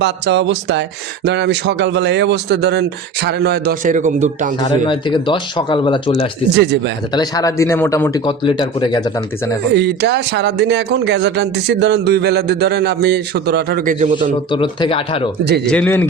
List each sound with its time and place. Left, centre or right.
0.0 s speech: right
4.9 s speech: centre
6.6 s speech: right
7.1 s speech: centre
9.7 s speech: right
14.5 s speech: centre
15.6 s a man's voice: centre